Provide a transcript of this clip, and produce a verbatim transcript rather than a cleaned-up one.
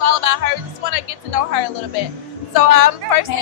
All about her. We just want to get to know her a little bit. So um, first.